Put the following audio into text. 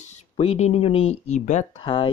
Pwede ninyo ni i-bet hay.